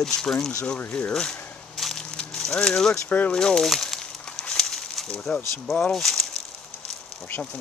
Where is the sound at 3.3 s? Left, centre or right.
Centre.